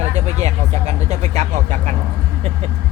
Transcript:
เราจะไปแยกออกจากกันเราจะไปจับออกจากกัน